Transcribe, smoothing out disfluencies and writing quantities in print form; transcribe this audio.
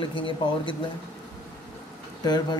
लिखेंगे, पावर कितना है? 1200।